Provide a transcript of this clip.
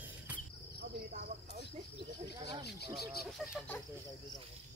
Ako, binitawag pa ulit. Para mapagpagluto yung kaibigan ko.